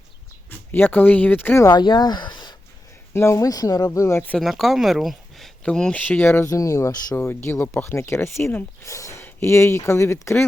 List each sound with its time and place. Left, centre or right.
0.7 s speech: left
1.7 s speech: left
3.1 s speech: left
3.4 s speech: left
4.4 s speech: centre
5.6 s speech: centre
6.0 s speech: left
6.5 s speech: left
7.3 s speech: left
8.8 s speech: left